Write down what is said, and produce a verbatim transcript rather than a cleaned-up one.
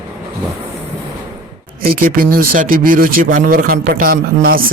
ए के P न्यूजसाठी bureau chief Anwar Khan Pathan, Nashik.